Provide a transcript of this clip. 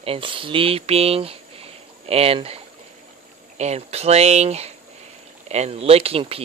And sleeping and playing and licking people.